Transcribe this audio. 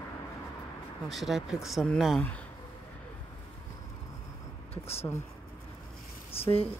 Or should I pick some now? Pick some. See,